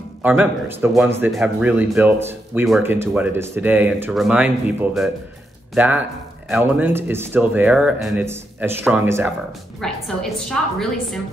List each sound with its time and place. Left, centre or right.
0.2 s speech: centre